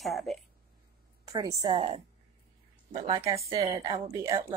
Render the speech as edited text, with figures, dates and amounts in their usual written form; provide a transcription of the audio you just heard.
Habit. Pretty sad. But like I said, I will be uploading.